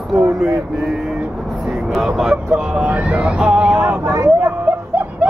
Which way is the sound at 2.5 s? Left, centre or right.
Centre.